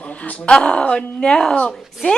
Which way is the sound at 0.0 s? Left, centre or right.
Left.